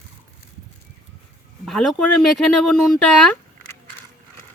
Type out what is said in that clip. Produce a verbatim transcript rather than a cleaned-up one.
ভালো করে মেখে নেব নুনটা।